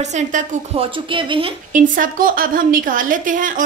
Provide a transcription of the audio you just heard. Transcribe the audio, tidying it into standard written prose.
तक कुक हो चुके हुए हैं। इन सबको अब हम निकाल लेते हैं। और